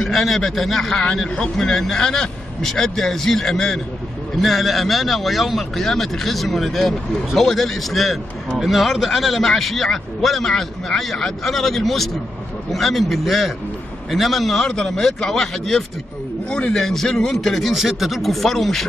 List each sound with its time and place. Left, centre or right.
0.0 s a man's voice: centre
1.0 s a man's voice: centre
16.4 s a man's voice: centre
16.7 s a man's voice: centre